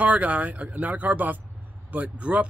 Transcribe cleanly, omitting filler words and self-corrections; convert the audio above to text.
Car guy, not a car buff, but grew up